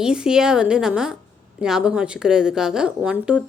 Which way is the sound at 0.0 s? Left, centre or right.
Centre.